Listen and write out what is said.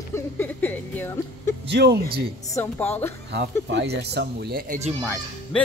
Eliana. De onde? São Paulo. Rapaz, essa mulher é demais.